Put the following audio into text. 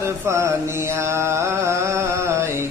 ফানিয়াই।